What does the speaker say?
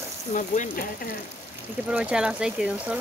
Más bueno. Hay que aprovechar el aceite de un solo.